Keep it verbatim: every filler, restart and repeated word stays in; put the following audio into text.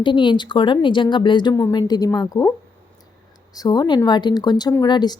ఇంటిని ఎంచుకోవడం నిజంగా బ్లెస్డ్ మూమెంట్ ఇది మాకు. సో నేను వాటిని కొంచెం కూడా డిస్టర్బ్.